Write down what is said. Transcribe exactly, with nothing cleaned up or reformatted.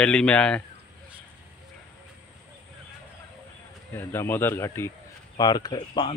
Valley में आए। यह दामोदर घाटी पार्क है। पान।